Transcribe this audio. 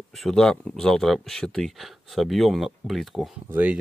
Сюда завтра щиты собьем на плитку. Заедем.